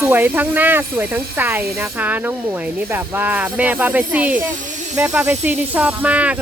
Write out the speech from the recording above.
สวยทั้งหน้าสวยทั้งใจนะคะ น้องหมวยนี่แบบว่าแม่ป้าเปซี่ แม่ป้าเปซี่นี่ชอบมาก